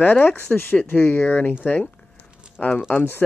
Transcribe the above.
FedEx the shit to you or anything. I'm